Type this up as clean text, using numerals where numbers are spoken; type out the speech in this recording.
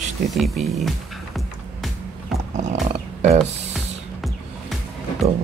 HTTP S.